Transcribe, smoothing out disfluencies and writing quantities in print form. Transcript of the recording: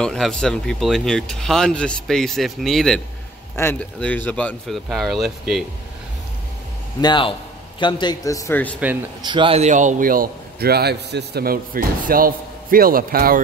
Don't have 7 people in here, tons of space if needed. And there's a button for the power liftgate. Now, come take this first spin, try the all-wheel drive system out for yourself, feel the power.